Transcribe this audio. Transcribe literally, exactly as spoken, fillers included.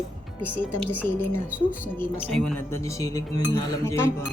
Pisitam di sili na. Sus, nagimas. Ay, wala da di silik mo na alam di ko.